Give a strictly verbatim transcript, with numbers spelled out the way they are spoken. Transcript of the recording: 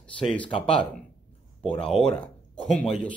Se escaparon, por ahora, como ellos.